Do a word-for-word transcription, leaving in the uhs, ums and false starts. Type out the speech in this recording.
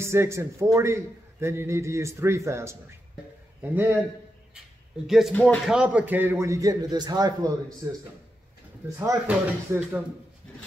Six and forty, then you need to use three fasteners. And then it gets more complicated when you get into this high floating system. This high floating system,